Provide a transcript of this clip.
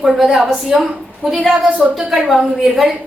கொள்வது அவசியம். புதிதாக சொத்துக்கள் வாங்குவீர்கள்.